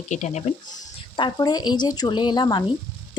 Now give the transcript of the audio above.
কেটে নেবেন। তারপরে এই যে চলে এলাম আমি।